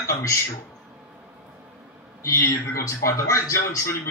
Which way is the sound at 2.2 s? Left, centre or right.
Left.